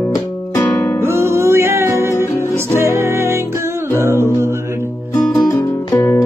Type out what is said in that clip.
Ooh, yes, thank the Lord.